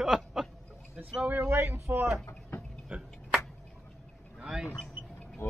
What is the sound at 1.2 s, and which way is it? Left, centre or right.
Speech, right.